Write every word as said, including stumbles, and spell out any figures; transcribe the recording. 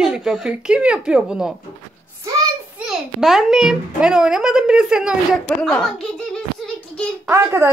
Gelip yapıyor. Kim yapıyor bunu? Sensin. Ben miyim? Ben oynamadım bile senin oyuncaklarına. Ama geceleri sürekli gelip Arkadaşlar.